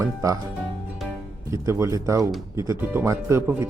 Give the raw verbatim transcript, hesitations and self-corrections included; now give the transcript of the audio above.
Mentah, kita boleh tahu. Kita tutup mata pun kita.